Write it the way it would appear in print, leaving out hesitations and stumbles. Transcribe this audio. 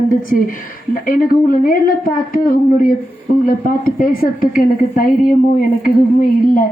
வந்துச்சு. எனக்கு உங்களை நேரில் பார்த்து உங்களை பார்த்து பேசுறதுக்கு எனக்கு தைரியமோ எனக்கு எதுவுமே இல்லை.